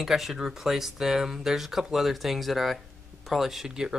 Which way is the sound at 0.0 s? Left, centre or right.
Centre.